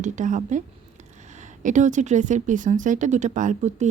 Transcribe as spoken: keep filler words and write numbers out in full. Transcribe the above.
বডিটা হবে। এটা হচ্ছে ড্রেসের পিছন সাইডটা, দুটো পাল পুঁতি।